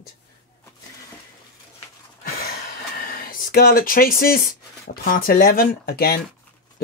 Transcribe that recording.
Scarlet Traces, part 11. Again,